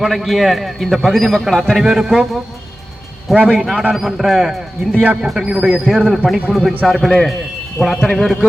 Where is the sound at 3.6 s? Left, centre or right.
Centre.